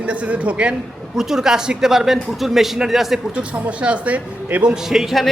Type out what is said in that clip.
ইন্ডাস্ট্রিতে ঢোকেন, প্রচুর কাজ শিখতে পারবেন, প্রচুর মেশিনারি আছে, প্রচুর সমস্যা আছে এবং সেইখানে।